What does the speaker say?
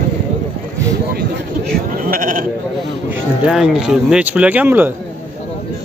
Yangi keldi. Nechi pul ekan bular?